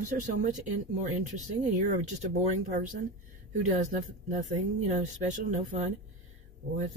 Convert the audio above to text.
Are so much more interesting, and you're just a boring person who does nothing, you know, special, no fun. With